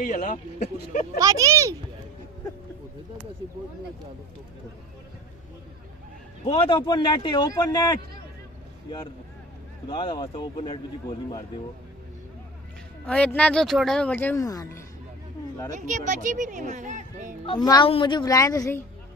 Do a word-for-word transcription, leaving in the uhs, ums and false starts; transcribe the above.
बाजी। बहुत open net है, ओपन नेट यार, खुदा दा वास्ता ओपन नेट में गोल नहीं मारते हो। और इतना तो छोटा तो बच्चे भी मार ले। इनके बच्चे भी नहीं मारे। माँ मुझे बुलाए तो सही।